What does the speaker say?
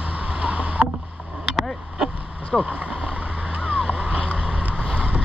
All right, let's go.